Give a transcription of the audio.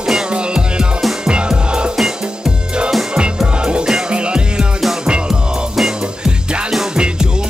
Carolina. Oh, Carolina, girl, love. Girl, you be.